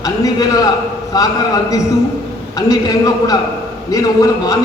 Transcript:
అన్ని వేళల సహకారాలు అందిస్తూ అన్ని టైంలో కూడా నేను ఒకవేళ మార్నింగ్.